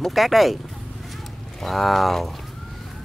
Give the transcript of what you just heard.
Múc cát đi. Wow.